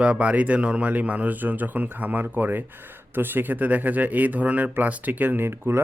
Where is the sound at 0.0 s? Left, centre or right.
Centre.